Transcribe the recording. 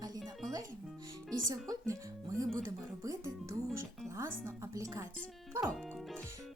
Аліна Олегівна, і сьогодні ми будемо робити дуже класну аплікацію – поробку.